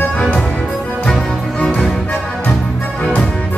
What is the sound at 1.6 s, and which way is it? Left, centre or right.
Music, centre.